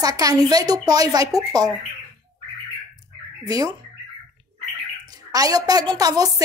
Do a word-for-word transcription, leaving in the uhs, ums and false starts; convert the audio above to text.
Essa carne veio do pó e vai pro pó. Viu? Aí eu pergunto a você.